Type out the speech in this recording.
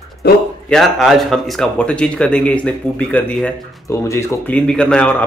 तो यार आज हम इसका वाटर चेंज कर देंगे, इसने पूप भी कर दी है तो मुझे इसको क्लीन भी करना है और।